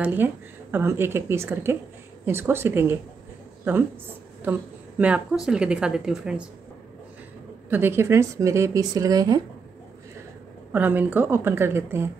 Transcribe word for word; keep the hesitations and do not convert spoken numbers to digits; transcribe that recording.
लिए। अब हम एक एक पीस करके इसको सिलेंगे। तो हम तो मैं आपको सिल के दिखा देती हूँ फ्रेंड्स। तो देखिए फ्रेंड्स, मेरे पीस सिल गए हैं और हम इनको ओपन कर लेते हैं।